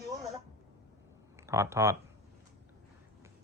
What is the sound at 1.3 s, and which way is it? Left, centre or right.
Speech, centre.